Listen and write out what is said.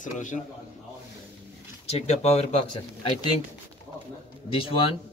Solution. Check the power box. I think this one.